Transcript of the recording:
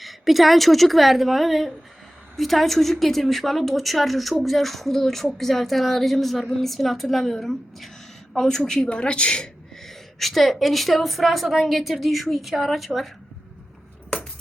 Bir tane çocuk verdi bana ve bir tane çocuk getirmiş bana Dodge Charger, çok güzel. Şurada da çok güzel bir tane aracımız var. Bunun ismini hatırlamıyorum. Ama çok iyi bir araç. İşte eniştemin Fransa'dan getirdiği şu iki araç var.